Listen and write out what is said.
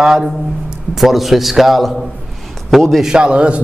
Fora da sua escala, ou deixá-la antes.